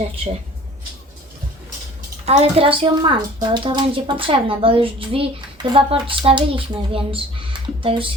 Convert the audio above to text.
Rzeczy. Ale teraz ją mam, bo to będzie potrzebne, bo już drzwi chyba podstawiliśmy, więc to już.